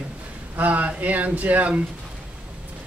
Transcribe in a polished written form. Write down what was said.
And